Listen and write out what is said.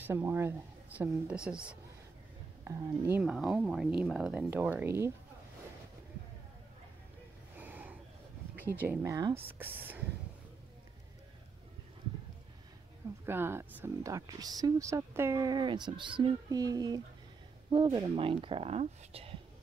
Some more, this is Nemo, more Nemo than Dory. PJ Masks. I've got some Dr. Seuss up there and some Snoopy, a little bit of Minecraft.